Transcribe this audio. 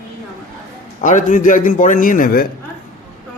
আরে তুমি দু একদিন পরে নিয়ে নেবে।